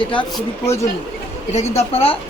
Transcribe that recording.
এটা খুবই প্রয়োজনীয়। এটা কিন্তু আপনারা।